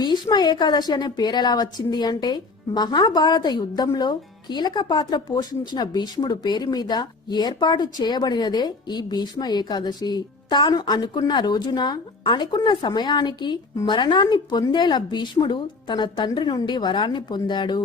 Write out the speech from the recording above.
భీష్మ ఏకాదశి అనే పేరెలా వచ్చింది అంటే, మహాభారత యుద్ధంలో కీలక పాత్ర పోషించిన భీష్ముడు పేరు మీద ఏర్పాటు చేయబడినదే ఈ భీష్మ ఏకాదశి. తాను అనుకున్న రోజున అనుకున్న సమయానికి మరణాన్ని పొందేలా భీష్ముడు తన తండ్రి నుండి వరాన్ని పొందాడు.